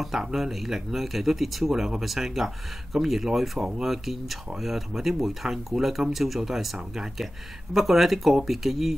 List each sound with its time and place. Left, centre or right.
0.0 s speech: centre
3.5 s speech: centre
3.8 s speech: centre